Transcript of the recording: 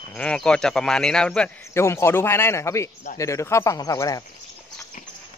ก็จะประมาณนี้นะเพื่อนๆเดี๋ยวผมขอดูภายในหน่อยครับพี่เดี๋ยวเข้าฝั่งคนขับก็ได้ครับ